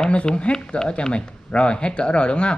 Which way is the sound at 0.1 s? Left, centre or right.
Left.